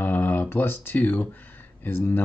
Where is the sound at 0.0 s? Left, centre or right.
Left.